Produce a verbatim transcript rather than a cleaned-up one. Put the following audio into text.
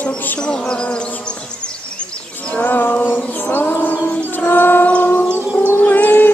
Op zwart. Trouw van trouw.